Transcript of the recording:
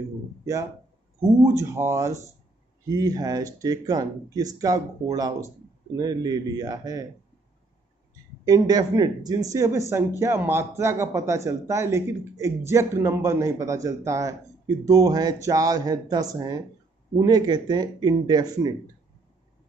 हो, या whose horse he has taken, किसका घोड़ा उसने ले लिया है। इनडेफिनिट, जिनसे हमें संख्या मात्रा का पता चलता है लेकिन एग्जैक्ट नंबर नहीं पता चलता है कि 2 हैं, 4 हैं, 10 हैं, उन्हें कहते हैं इनडेफिनिट।